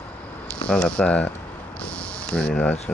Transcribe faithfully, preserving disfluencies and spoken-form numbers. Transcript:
I love that. Really nice.